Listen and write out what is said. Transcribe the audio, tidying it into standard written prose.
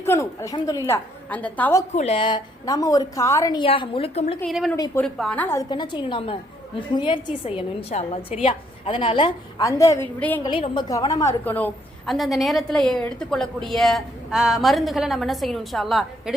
இருக்கணும். அல்ஹம்துலில்லாஹ். அந்த தவக்குல நம்ம ஒரு காரணியாக முழுக்க முழுக்க இறைவனுடைய பொறுப்பு. ஆனால் அதுக்கு என்ன செய்யணும்? நாம முயற்சி செய்யணும் இன்ஷா அல்லாஹ். சரியா? அதனால அந்த விடயங்களையும் ரொம்ப கவனமா இருக்கணும். அந்தந்த நேரத்தில் எடுத்துக்கொள்ளக்கூடிய மருந்துகளை நம்ம என்ன செய்யணும் இன்ஷா அல்லாஹ்?